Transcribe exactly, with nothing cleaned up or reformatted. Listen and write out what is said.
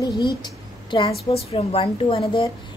Heat transfers from one to another.